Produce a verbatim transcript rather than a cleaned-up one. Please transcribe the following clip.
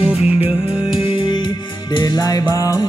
Cuộc đời để lại bao.